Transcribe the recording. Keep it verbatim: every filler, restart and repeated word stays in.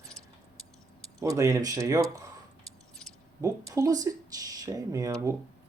Burada yeni bir şey yok. Bu Pulisic şey mi ya bu?